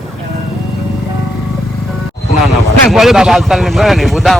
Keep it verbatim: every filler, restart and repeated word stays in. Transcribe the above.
না না। হ্যাঁ, বলো কিছু। বালতাল নেবে না, বোদা।